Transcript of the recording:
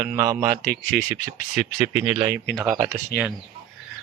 Mga kamatik, sisip-sipin nila yung pinakakatas niyan.